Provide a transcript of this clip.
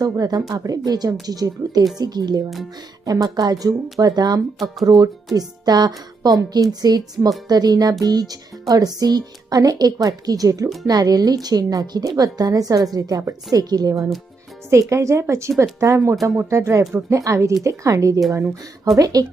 સૌપ્રથમ આપણે 2 ચમચી જેટલું દેશી ઘી લેવાનું. એમાં કાજુ, બદામ, અખરોટ, પિસ્તા, પમ્પકિન સીડ્સ, મગતરીના બીજ, અળસી અને એક વાટકી જેટલું નારિયેળની છીણ નાખીને બધાને સરસ રીતે આપણે શેકી લેવાનું. શેકાઈ જાય પછી બધા મોટા મોટા ડ્રાયફ્રૂટને આવી રીતે ખાંડી દેવાનું. હવે એક